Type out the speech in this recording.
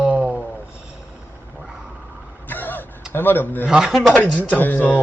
할 말이 없네요. 할 말이 진짜 없어.